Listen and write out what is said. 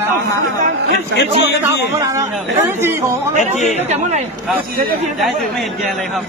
FC FC ผม FC ตั้งแต่เมื่อไหร่ ครับย้ายศึกไม่เห็นแกเลยครับ